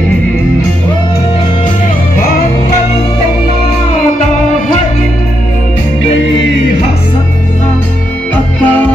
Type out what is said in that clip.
Van lal tona dalha in lei haksatna a